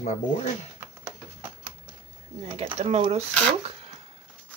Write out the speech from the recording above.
My board. And I got the Motospoke.